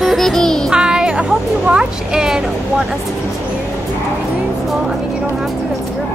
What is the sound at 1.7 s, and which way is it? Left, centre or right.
Speech, centre.